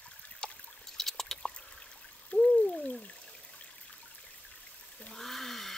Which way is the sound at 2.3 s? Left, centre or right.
Left.